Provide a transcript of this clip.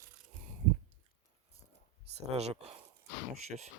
Сережок, ну щось.